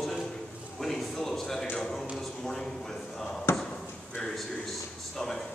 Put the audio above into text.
Winnie Phillips had to go home this morning with some very serious stomach.